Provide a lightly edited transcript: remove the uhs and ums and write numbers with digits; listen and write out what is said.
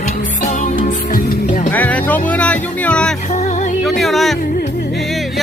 ไหนไหนโชว์มือหน่อยยกนิ้วหน่อย ยกนิ้วหน่อยนี่